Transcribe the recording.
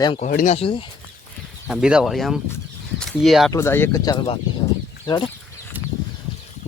એમ કોહડી નાખ્યું છે. આ બીજા વળી આમ એ આટલું જ, એક જ ચાલ બાકી છે. રેડી.